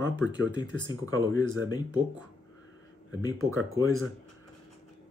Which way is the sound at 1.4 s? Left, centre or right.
Right.